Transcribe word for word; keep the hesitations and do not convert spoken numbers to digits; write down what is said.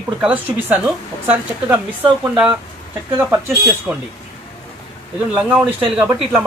ఇప్పుడు కలర్స్ చూపిస్తాను, ఒకసారి చక్కగా మిస్ అవ్వకుండా చక్కగా పర్చేస్ చేసుకోండి. ఇది లంగావోణి స్టైల్ కాబట్టి ఇట్లా.